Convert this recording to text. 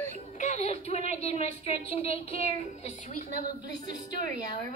Got hooked when I did my stretch in daycare. The sweet mellow bliss of story hour.